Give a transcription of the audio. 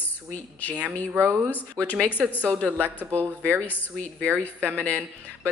Sweet jammy rose, which makes it so delectable, very sweet, very feminine. But